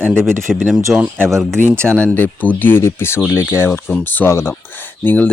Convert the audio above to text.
എന്റെ പേര് ഫെബിനം John. Evergreen ചാനലിന്റെ പുതിയൊരു എപ്പിസോഡിലേക്ക് ഏവർക്കും സ്വാഗതം. നിങ്ങൾ.